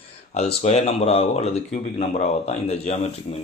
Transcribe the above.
அது ஸ்கொயர் நம்பராகவோ அல்லது கியூபிக் நம்பராகவோ தான் இந்த ஜியாமெட்ரிக் மீன்.